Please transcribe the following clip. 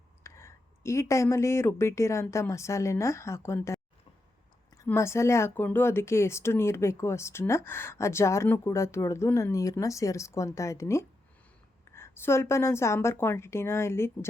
ಈ ಟೈಮಲ್ಲಿ ರುಬ್ಬಿಟ್ಟಿರೋ ಅಂಥ ಮಸಾಲೆನ ಹಾಕ್ಕೊತ, ಮಸಾಲೆ ಹಾಕ್ಕೊಂಡು ಅದಕ್ಕೆ ಎಷ್ಟು ನೀರು ಬೇಕು ಅಷ್ಟನ್ನು ಆ ಜಾರನ್ನು ಕೂಡ ತೊಳೆದು ನಾನು ನೀರನ್ನ ಸೇರಿಸ್ಕೊತಾ ಇದ್ದೀನಿ. ಸ್ವಲ್ಪ ನಾನು ಸಾಂಬಾರು ಕ್ವಾಂಟಿಟಿನ ಇಲ್ಲಿ.